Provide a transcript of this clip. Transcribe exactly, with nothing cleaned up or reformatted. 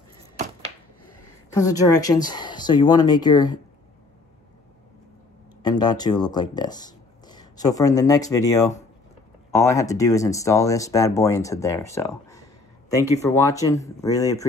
Comes with directions. So you wanna make your M dot two look like this. So for in the next video, all I have to do is install this bad boy into there. So thank you for watching. Really appreciate it.